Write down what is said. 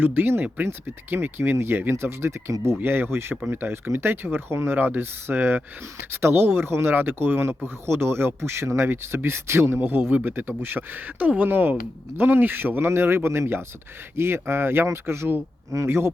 Людини, в принципі, таким, яким він є. Він завжди таким був. Я його ще пам'ятаю з комітетів Верховної Ради, з столової Верховної Ради, коли воно приходило і опущено, навіть собі стіл не могло вибити, тому що, ну, воно ніщо, воно не риба, не м'ясо. І я вам скажу, його.